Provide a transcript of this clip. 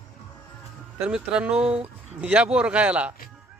तर मित्रांनो, या बोर खायला.